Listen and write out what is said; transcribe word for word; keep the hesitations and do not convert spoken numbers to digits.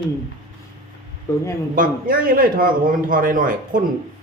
ม ตัวใหญ่มัน บักใหญ่เลยท่อก็บ่แม่นท่อน้อยๆคน